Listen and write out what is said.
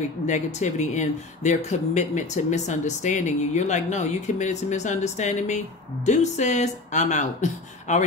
Negativity and their commitment to misunderstanding you. You're like, no, you committed to misunderstanding me? Deuces, I'm out. I already